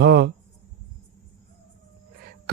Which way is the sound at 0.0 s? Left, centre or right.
Right.